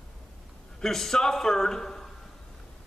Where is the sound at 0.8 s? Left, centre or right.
Centre.